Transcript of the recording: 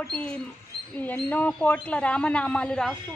ఎన్నో కోట్ల రామనామాలు రాస్తూ.